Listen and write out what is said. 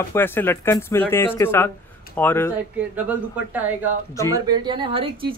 आपको ऐसे लटकन्स मिलते हैं इसके साथ, और इस टाइप के डबल दुपट्टा आएगा, कमर बेल्ट, यानी हर एक चीज।